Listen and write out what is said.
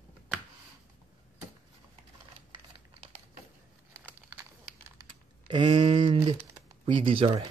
And these are